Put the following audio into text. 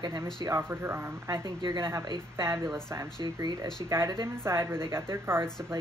At him as she offered her arm. I think you're going to have a fabulous time, she agreed as she guided him inside where they got their cards to play.